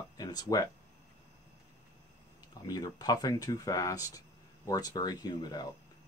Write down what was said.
And it's wet. I'm either puffing too fast or it's very humid out.